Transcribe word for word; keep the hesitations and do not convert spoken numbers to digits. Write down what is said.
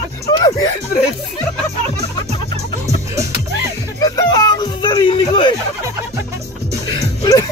Walang headrest. Natawa ako sa sarili ko eh.